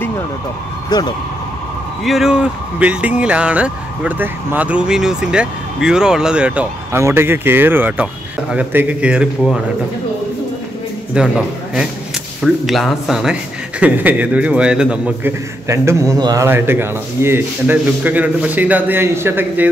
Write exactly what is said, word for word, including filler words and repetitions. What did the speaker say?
ആണ് കേട്ടോ. ഇത് കണ്ടോ, ഈ ഒരു ബിൽഡിങ്ങിലാണ് ഇവിടുത്തെ മാതൃഭൂമി ന്യൂസിന്റെ ബ്യൂറോ ഉള്ളത് കേട്ടോ. അങ്ങോട്ടേക്ക് കയറുക കേട്ടോ, അകത്തേക്ക് കയറി പോവാണ് കേട്ടോ. ഇത് കണ്ടോ, ഏ ഫുൾ ഗ്ലാസ് ആണേ. ഏതുവഴി പോയാലും നമുക്ക് രണ്ടും മൂന്നും ആളായിട്ട് കാണാം. ഈ എന്റെ ലുക്ക് എങ്ങനെ ഉണ്ട്. പക്ഷേ ഇതിന്റെ അകത്ത് ഞാൻ ഇൻഷർട്ടൊക്കെ ചെയ്ത്.